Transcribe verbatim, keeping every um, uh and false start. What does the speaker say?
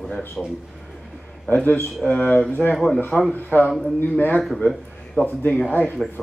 Rechtsom. He, dus uh, we zijn gewoon in de gang gegaan en nu merken we dat de dingen eigenlijk